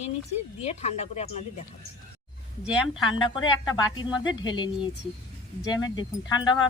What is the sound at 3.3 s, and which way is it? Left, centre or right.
Speech, centre.